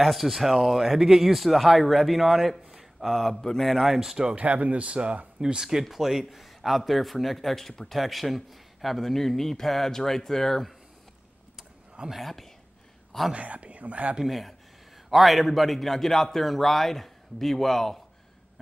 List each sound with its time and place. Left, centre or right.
0.0 s a man's voice: centre
4.4 s speech: right
5.4 s a man's voice: centre
11.5 s vehicle: centre
12.2 s a man's voice: centre
13.3 s speech: right
14.2 s a man's voice: centre